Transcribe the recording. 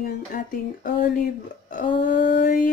Ang ating olive oil.